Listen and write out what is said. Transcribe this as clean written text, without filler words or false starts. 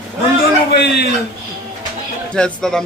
दोन दोन मोबाईल. असतात.